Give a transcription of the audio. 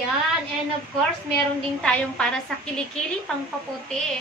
Yan. And of course, meron din tayong para sa kilikili, pangpaputi.